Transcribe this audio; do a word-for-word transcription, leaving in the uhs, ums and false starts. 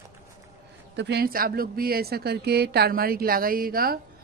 तो फ्रेंड्स, आप लोग भी ऐसा करके टर्मरिक लगाइएगा।